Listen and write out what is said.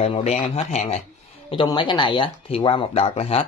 Màu đen em hết hàng rồi. Nói chung mấy cái này á thì qua một đợt là hết.